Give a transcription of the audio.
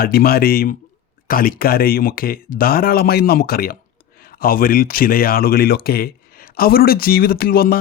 നടിമാരെയും കളിക്കാരെയുമൊക്കെ ധാരാളമായി നമുക്കറിയാം. അവരിൽ ചില ആളുകളിലൊക്കെ അവരുടെ ജീവിതത്തിൽ വന്ന